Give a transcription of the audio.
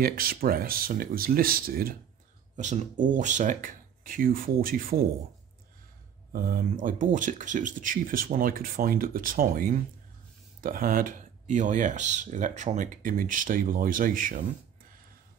AliExpress, and it was listed as an Orsec Q44. I bought it because it was the cheapest one I could find at the time that had EIS, Electronic Image Stabilization.